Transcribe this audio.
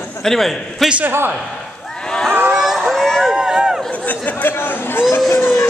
Anyway, please say hi.